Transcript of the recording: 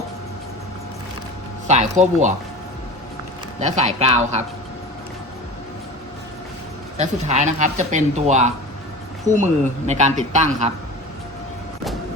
สายขั้วบวก และสาย ground ครับ และสุดท้ายนะครับจะเป็นตัว คู่มือในการติดตั้งครับ